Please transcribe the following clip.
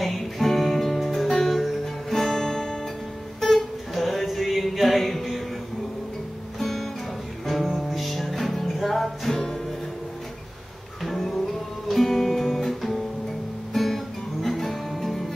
เพียงเธอ เธอจะยังไงไม่รู้ เท่าที่รู้คือฉันรักเธอ